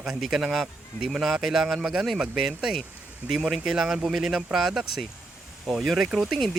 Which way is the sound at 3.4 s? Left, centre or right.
Centre.